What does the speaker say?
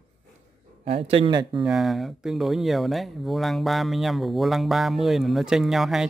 Đấy, chênh lệch tương đối nhiều đấy. Vô lăng 35 và vô lăng 30 là nó chênh nhau 2.